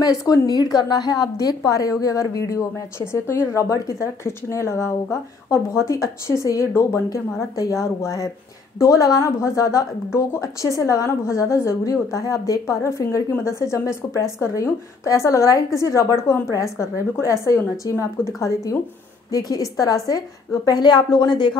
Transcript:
मैं इसको नीड करना है। आप देख पा रहे होगे अगर वीडियो में अच्छे से, तो ये रबड़ की तरह खिंचने लगा होगा और बहुत ही अच्छे से ये डो बन के हमारा तैयार हुआ है। डो को अच्छे से लगाना बहुत ज़्यादा ज़रूरी होता है। आप देख पा रहे हो फिंगर की मदद से जब मैं इसको प्रेस कर रही हूँ तो ऐसा लग रहा है कि किसी रबड़ को हम प्रेस कर रहे हैं, बिल्कुल ऐसा ही होना चाहिए। मैं आपको दिखा देती हूँ। देखिए इस तरह से पहले आप लोगों ने देखा।